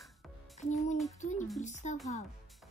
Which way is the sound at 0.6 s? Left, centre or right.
Left.